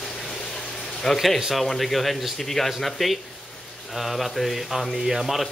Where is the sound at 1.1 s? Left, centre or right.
Centre.